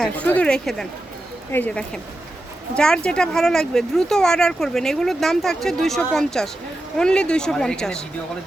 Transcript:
হ্যাঁ, শুধু রেখে দেন। এই যে দেখেন, যার যেটা ভালো লাগবে দ্রুত অর্ডার করবেন। এগুলোর দাম থাকছে 250, অনলি 250।